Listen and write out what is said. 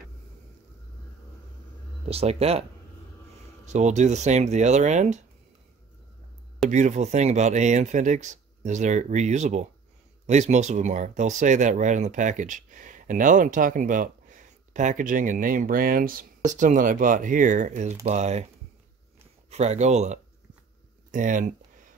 Just like that. So we'll do the same to the other end. The beautiful thing about AN fittings is they're reusable. At least most of them are. They'll say that right on the package. And now that I'm talking about packaging and name brands, the system that I bought here is by Fragola. And